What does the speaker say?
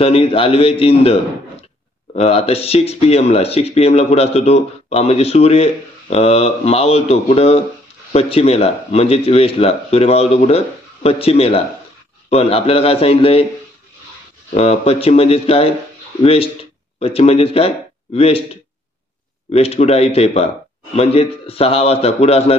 Sun is always in the, आता 6 PMला, 6 PMला कुठं असतो तो? म्हणजे सूर्य मावळतो कुठं? पश्चिमेला, म्हणजेच वेस्टला. सूर्य मावळतो कुठं? पश्चिमेला. पण आपल्याला काय सांगितलं आहे? पश्चिम म्हणजेच काय? वेस्ट. पश्चिम म्हणजेच काय? वेस्ट. वेस्ट कुठं आहे? इथे पहा. म्हणजेच 6 वाजता कुठं असणार?